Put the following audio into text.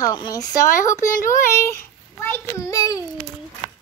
Help me. So I hope you enjoy. Like me.